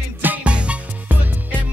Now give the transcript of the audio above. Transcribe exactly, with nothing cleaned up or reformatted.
Demon. Foot in